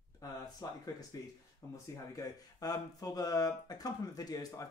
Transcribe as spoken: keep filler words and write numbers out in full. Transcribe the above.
Uh, slightly quicker speed, and we'll see how we go. Um, for the accompaniment videos that I've